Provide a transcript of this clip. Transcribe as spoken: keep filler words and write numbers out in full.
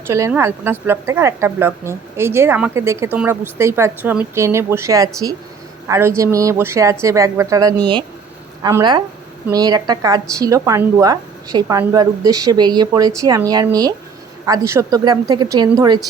চলে এলাম আলপনাস ব্লগ থেকে আর একটা ব্লগ নিয়ে। এই যে আমাকে দেখে তোমরা বুঝতেই পারছো আমি ট্রেনে বসে আছি, আর ওই যে মেয়ে বসে আছে ব্যাগ ব্যাটারা নিয়ে। আমরা মেয়ের একটা কাজ ছিল পান্ডুয়া, সেই পান্ডুয়ার উদ্দেশ্যে বেরিয়ে পড়েছি আমি আর মেয়ে। আদিসপ্তগ্রাম থেকে ট্রেন ধরেছি।